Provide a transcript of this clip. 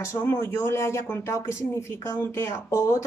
Asomo yo le haya contado qué significa un TEA o otra.